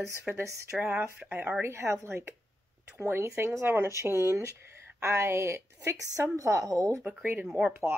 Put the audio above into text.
As for this draft, I already have like 20 things I want to change. I fixed some plot holes, but created more plot.